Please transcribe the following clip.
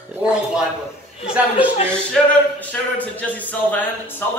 Oral blind. He's having a shoot. Shout out to Jesse Salvan.